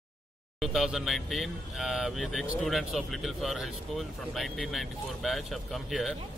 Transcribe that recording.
2019, we the ex-students of Little Flower High School from 1994 batch have come here.